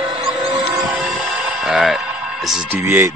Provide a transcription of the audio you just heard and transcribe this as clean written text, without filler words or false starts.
Alright, this is DB8